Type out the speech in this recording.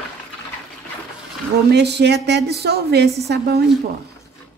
Vou mexer até dissolver esse sabão em pó.